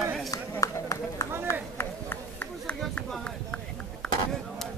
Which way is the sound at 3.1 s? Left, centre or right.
Centre.